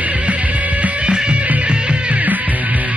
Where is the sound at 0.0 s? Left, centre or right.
Right.